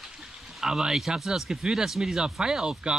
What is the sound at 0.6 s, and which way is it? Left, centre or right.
Speech, centre.